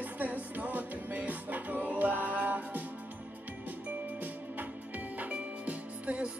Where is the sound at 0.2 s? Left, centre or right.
Right.